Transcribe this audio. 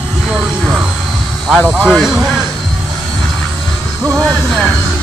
Idle 2. Who has an